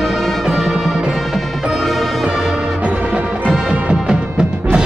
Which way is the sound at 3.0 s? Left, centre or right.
Centre.